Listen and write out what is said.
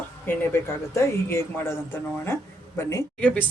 ಎಣ್ಣೆ ಬೇಕಾಗುತ್ತೆ. ಈಗ ಹೇಗೆ ಮಾಡೋದಂತ ನೋಡೋಣ ಬನ್ನಿ. ಈಗ ಬಿಸಿ.